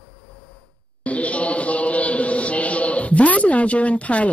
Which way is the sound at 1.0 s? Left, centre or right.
Left.